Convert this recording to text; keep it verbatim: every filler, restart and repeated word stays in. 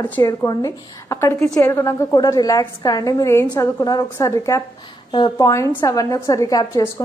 చేరుకోండి. అక్కడికి చేరుకున్నాక కూడా రిలాక్స్ కాండి. మీరు ఏం చదువుకున్నారో ఒకసారి రికాప్ పాయింట్స్ అవన్నీ ఒకసారి రికాప్ చేసుకోండి.